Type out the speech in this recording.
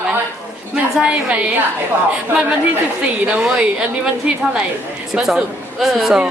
มันใช่ไหม มันวันที่14นะเว้ย อันนี้วันที่เท่าไหร่ 12 วันศุกร์เออ 12